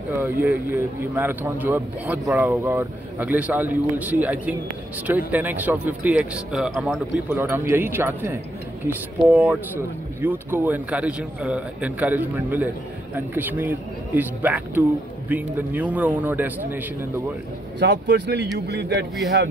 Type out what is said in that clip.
ये मैराथन जो है बहुत बड़ा होगा और अगले साल you will see, I think, straight 10x और 50x amount of people. और हम यही चाहते हैं कि स्पोर्ट्स, यूथ को वो encouragement मिले and Kashmir is back to being the numero uno destination in the world. So how personally you believe that we have